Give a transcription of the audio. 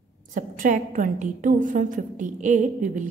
Subtract 22 from 58, we will